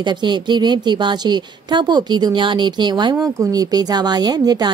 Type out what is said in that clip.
သဖြင့် ပြည်တွင်းပြည်ပရှိ ထောက်ပို့ပြည်သူများအနေဖြင့် ဝိုင်းဝန်းကူညီပေးကြပါရန် မေတ္တာ